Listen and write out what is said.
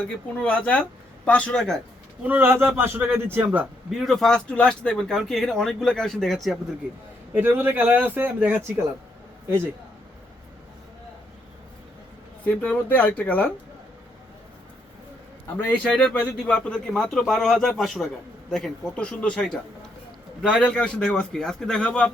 15,500 টাকায়, 15,500 টাকায় দিচ্ছি আমরা। ভিডিওটা first to last দেখবেন, কারণ কি এখানে অনেকগুলো কালেকশন দেখাচ্ছি আপনাদেরকে। এটার মধ্যে কালার আছে, আমি দেখাচ্ছি কালার। এই যে সেমটার মধ্যে আরেকটা কালার। আমরা এই শাড়িটার প্রাইস দিব আপনাদেরকে মাত্র 12,500 টাকা। দেখেন কত সুন্দর শাড়িটা, ব্রাইডাল কালেকশন দেখাবো আজকে। আজকে দেখাবো।